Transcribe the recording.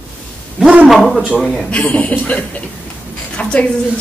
무릎만 보면 조용해. 무릎만 보면. 갑자기 선생님.